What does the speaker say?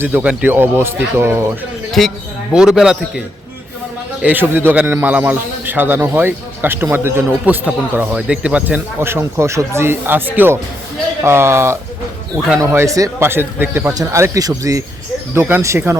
দোকানটি অবস্থিত। ঠিক ভোরবেলা থেকেই এই সবজি দোকানের মালামাল সাজানো হয়, কাস্টমারদের জন্য উপস্থাপন করা হয়। দেখতে পাচ্ছেন অসংখ্য সবজি আজকেও উঠানো হয়েছে। পাশে দেখতে পাচ্ছেন আরেকটি সবজি দোকান, সেখানেও।